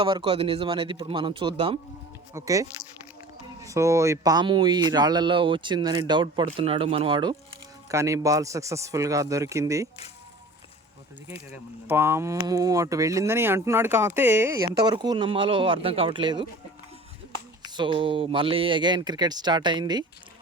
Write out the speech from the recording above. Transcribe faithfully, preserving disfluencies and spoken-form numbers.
వరకు అది నిజం అనేది ఇప్పుడు మనం చూద్దాం. ఓకే, సో ఈ పాము ఈ రాళ్లలో వచ్చిందని డౌట్ పడుతున్నాడు మనవాడు, కానీ బాల్ సక్సెస్ఫుల్గా దొరికింది. పాము అటు వెళ్ళిందని అంటున్నాడు, కాకపోతే ఎంతవరకు నమ్మాలో అర్థం కావట్లేదు. సో మళ్ళీ again cricket start అయింది.